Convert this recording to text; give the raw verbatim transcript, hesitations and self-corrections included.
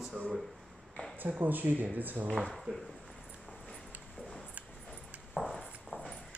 车位。再过去一点是车位。对。